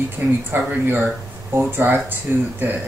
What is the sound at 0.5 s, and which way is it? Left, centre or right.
Speech, right.